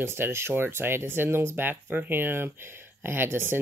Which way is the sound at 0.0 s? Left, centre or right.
Right.